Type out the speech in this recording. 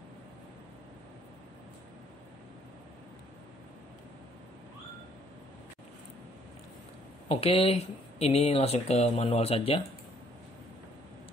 Oke, ini langsung ke manual saja.